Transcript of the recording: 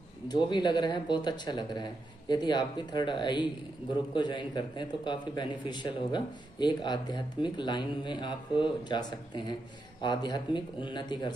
जो भी लग रहा है बहुत अच्छा लग रहा है। यदि आप भी थर्ड आई ग्रुप को ज्वाइन करते हैं तो काफ़ी बेनिफिशियल होगा। एक आध्यात्मिक लाइन में आप जा सकते हैं, आध्यात्मिक उन्नति कर।